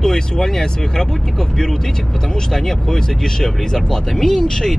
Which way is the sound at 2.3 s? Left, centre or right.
Centre.